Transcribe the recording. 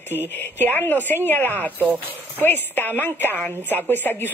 Che hanno segnalato questa mancanza, questa